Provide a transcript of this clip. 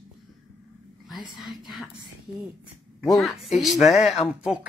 Wes, I can't see it. Well, it's there. I'm fucking.